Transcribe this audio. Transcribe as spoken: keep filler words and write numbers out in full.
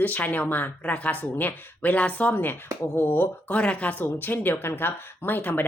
อชาแนลมาราคาสูงเนี่ย เวลาซ่อมเนี่ย โอ้โห ก็ราคาสูงเช่นเดียวกันครับ ไม่ธรรมดา